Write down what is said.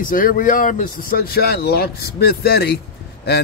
So here we are, Mr. Sunshine, Locksmith Eddie. And